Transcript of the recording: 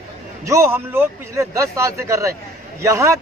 जो हम लोग पिछले 10 साल से कर रहे हैं। यहाँ।